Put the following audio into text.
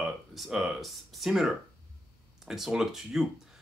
similar. It's all up to you.